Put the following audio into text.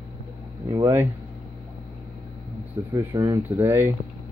Anyway, it's the fish room today.